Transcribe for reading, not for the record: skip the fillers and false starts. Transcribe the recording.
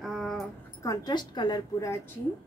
Contrast colour ପୁରା ଅଛି।